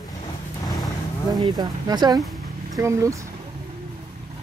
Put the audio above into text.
Langhita. Nasaan? Si Ma'am Luz?